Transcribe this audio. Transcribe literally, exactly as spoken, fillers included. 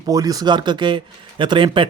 പോലീസുകാർക്കൊക്കെ എത്രയും പെട്ടെന്ന്.